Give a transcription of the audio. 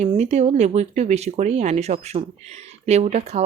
এমনিতেও লেবু একটু বেশি করেই আনে সবসময়। লেবুটা খাওয়া।